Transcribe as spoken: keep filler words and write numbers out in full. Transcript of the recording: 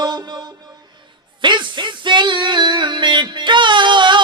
ফিস-সিলমি।